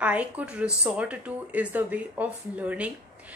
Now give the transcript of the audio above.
I could resort to is the way of learning.